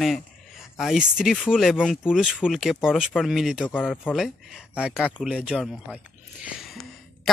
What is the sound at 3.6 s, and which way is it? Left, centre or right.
Speech, left.